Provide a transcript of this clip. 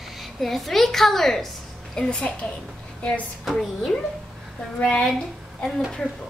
There are three colors in the set game. There's green, the red, and the purple.